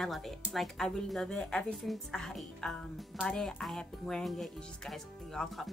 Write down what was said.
I love it. Like, I really love it. Ever since I bought it, I have been wearing it. You just guys, y'all caught